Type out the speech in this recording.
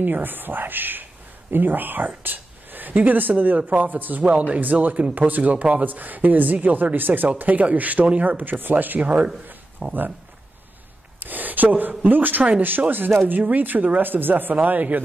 Your flesh, in your heart. You get this in the other prophets as well, in the exilic and post-exilic prophets. In Ezekiel 36, I'll take out your stony heart, put your fleshy heart, all that. So Luke's trying to show us this. Now, if you read through the rest of Zephaniah here,